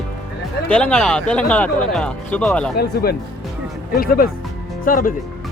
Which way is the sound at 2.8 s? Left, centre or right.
Left.